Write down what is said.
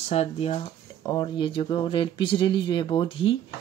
साथ दिया। और ये जो पिच रैली जो है बहुत ही।